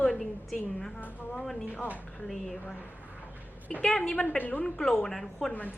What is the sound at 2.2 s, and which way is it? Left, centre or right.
Speech, centre.